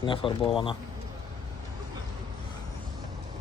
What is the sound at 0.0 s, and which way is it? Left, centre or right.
Speech, centre.